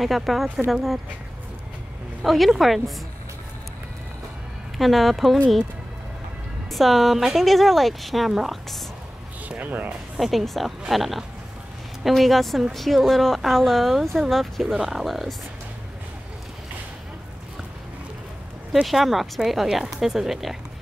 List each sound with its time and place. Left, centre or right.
0.0 s speech: centre
2.2 s speech: centre
4.7 s speech: centre
6.7 s speech: centre
9.6 s speech: right
10.1 s speech: centre
18.7 s speech: centre